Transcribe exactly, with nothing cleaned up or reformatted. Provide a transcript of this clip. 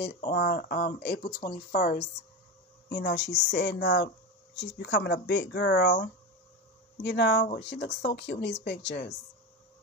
On um, April twenty-first. You know, she's sitting up. She's becoming a big girl. You know, she looks so cute in these pictures.